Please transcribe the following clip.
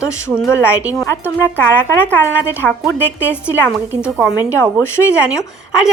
সুন্দর লাইটিং। আর তোমরা কারা কারা কালনাতে ঠাকুর দেখতে এসেছিলে আমাকে কিন্তু কমেন্টে অবশ্যই জানিও। আর।